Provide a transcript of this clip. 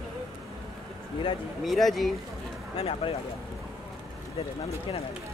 Meera ji, Meera ji. Ma'am यहाँ पर गाड़ी आपकी इधर है मैम, रुकिए ना मैम।